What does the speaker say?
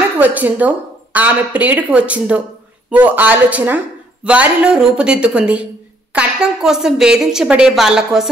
ఆమెకు వచ్చిందో ఆమె ప్రియుడికి వచ్చిందో ఓ ఆలోచన వారిలో రూపుదిద్దుకుంది. కట్నం కోసం వేధించబడే వాళ్ల కోసం.